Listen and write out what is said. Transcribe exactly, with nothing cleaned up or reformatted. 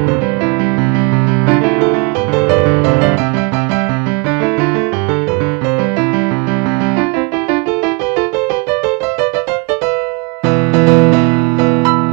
(no speech)